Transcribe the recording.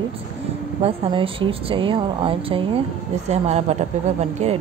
बस हमें शीट्स चाहिए और ऑयल चाहिए, जिससे हमारा बटर पेपर बन के।